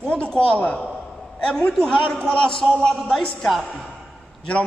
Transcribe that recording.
Quando cola, é muito raro colar só o lado da escape. Geralmente